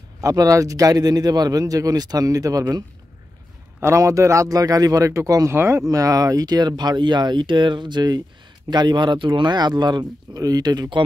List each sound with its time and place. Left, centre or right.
0.2 s a man's voice: right
3.8 s a man's voice: right
5.5 s speech: right
5.9 s speech: right